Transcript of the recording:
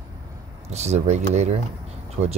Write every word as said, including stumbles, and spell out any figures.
This is a regulator to adjust.